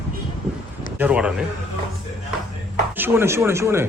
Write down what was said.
지하로 가라네. 시원해, 시원해, 시원해.